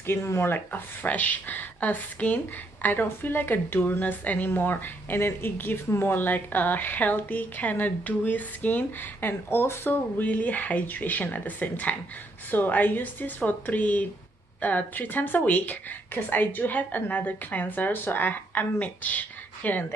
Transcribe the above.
Skin more like a fresh skin. I don't feel like a dullness anymore, and then it gives more like a healthy kind of dewy skin, and also really hydration at the same time. So I use this for three times a week because I do have another cleanser, so I mix here and there.